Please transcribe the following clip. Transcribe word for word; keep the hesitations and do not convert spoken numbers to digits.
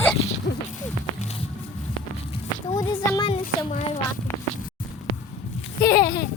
Ти будеш за мене все малювати.